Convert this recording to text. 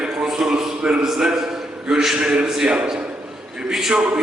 Konsolosluklarımızla görüşmelerimizi yaptık. Ve birçok